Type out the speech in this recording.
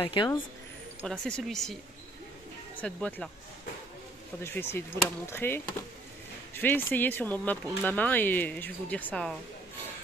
Voilà, c'est celui-ci. Cette boîte-là. Attendez, je vais essayer de vous la montrer. Je vais essayer sur ma main et je vais vous dire ça.